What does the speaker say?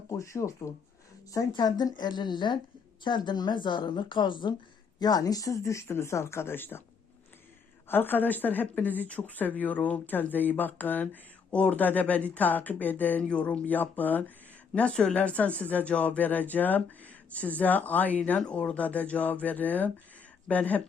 Koşuyorsun. Sen kendin elinle kendin mezarını kazdın. Yani siz düştünüz arkadaşlar. Arkadaşlar hepinizi çok seviyorum. Kendinize iyi bakın. Orada da beni takip edin, yorum yapın. Ne söylersen size cevap vereceğim. Size aynen orada da cevap veririm. Ben hep.